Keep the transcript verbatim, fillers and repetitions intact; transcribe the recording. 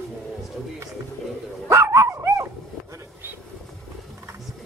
Well, at least live there.